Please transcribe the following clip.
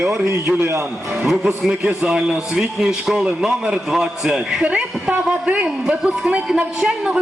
Георгій Юліан, випускники загальноосвітньої школи номер 20. Хрипта Вадим, випускник навчально.